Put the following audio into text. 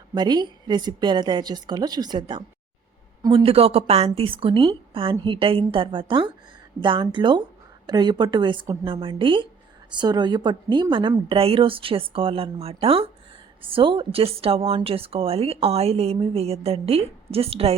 మరి రెసిపీ ఎలా తయారు చేసుకోవాలో చూసేద్దాం. ముందుగా ఒక ప్యాన్ తీసుకుని ప్యాన్ హీట్ అయిన తర్వాత దాంట్లో రొయ్య పొట్టు వేసుకుంటున్నామండి. సో రొయ్య పొట్టుని మనం డ్రై రోస్ట్ చేసుకోవాలన్నమాట. So just stove on చేసుకోవాలి, ఆయిల్ ఏమీ వేయొద్దండి, జస్ట్ డ్రై.